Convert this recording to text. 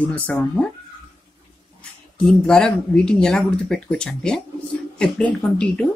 దినోత్సవము. దీని ద్వారా వీటిని ఎలా గుర్తుపెట్టుకోవచ్చు అంటే ఏప్రిల్ 22.